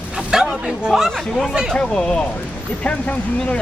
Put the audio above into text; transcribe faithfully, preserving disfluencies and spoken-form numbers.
조합이고 시공업체고 이 평창 주민을.